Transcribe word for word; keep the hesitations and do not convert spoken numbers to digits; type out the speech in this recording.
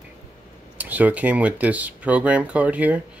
So it came with this program card here.